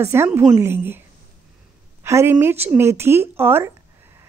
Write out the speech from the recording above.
से हम भून लेंगे। हरी मिर्च, मेथी और।